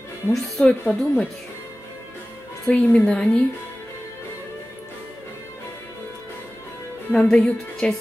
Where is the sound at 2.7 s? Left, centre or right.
Centre.